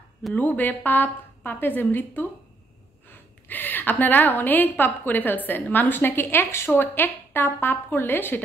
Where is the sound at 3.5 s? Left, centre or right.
Left.